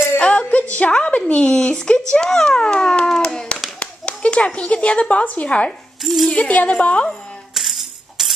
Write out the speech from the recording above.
Oh, good job, Anise. Good job. Good job. Can you get the other ball, sweetheart? Can you get the other ball?